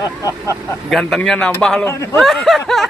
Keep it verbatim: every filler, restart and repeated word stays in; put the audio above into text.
Gantengnya nambah loh.